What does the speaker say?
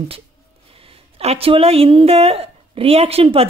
ஆக்சுவலாக இந்த ரியாக்ஷன்.